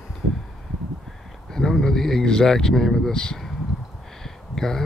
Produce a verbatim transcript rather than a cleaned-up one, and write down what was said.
I don't know the exact name of this guy.